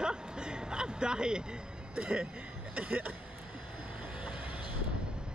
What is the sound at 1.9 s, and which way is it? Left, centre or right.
Speech, right.